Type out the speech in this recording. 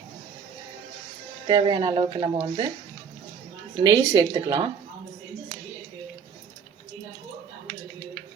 தேவையான அளவுக்கு நம்ம வந்து நெய் சேர்த்துக்கலாம்.